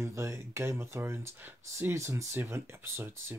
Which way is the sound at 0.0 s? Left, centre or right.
Right.